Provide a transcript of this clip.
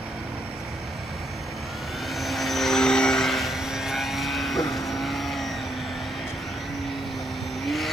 (no speech)